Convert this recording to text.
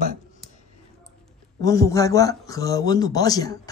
温控开关和温度保险。